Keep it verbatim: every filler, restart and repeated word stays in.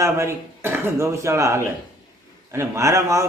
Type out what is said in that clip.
મારી ગૌશાળા હાલે અને મારા માવતર.